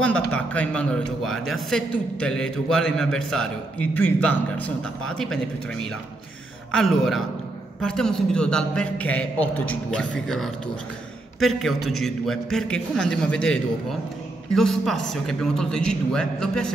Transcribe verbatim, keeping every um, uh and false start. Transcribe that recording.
Quando attacca in Vanguard retroguardia, se tutte le retroguardie del mio avversario, il più il Vanguard, sono tappati, prende più tremila. Allora, partiamo subito dal perché otto G due. Che figa l'artwork. Perché otto G due? Perché, come andremo a vedere dopo, lo spazio che abbiamo tolto ai G due lo piazziamo.